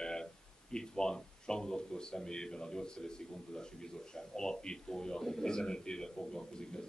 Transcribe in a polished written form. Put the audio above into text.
Itt van Samu doktor személyében a Gyógyszerészi Gondozási Bizottság alapítója, aki 15 éve foglalkozik ezzel.